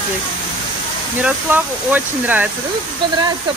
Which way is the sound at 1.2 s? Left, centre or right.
Centre.